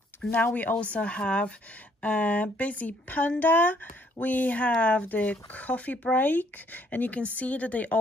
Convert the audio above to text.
Now we also have Busy Panda. We have the coffee break, and you can see that they